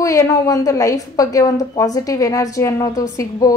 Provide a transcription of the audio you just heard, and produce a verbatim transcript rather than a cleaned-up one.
ಏನೋ ಒಂದು ಲೈಫ್ ಬಗ್ಗೆ ಒಂದು ಪಾಸಿಟಿವ್ ಎನರ್ಜಿ ಅನ್ನೋದು ಸಿಗ್ಬೋದು.